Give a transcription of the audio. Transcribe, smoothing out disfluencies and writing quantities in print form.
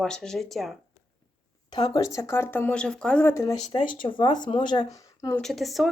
Ваше життя. Також ця карта може вказувати на те, що вас може мучити совість.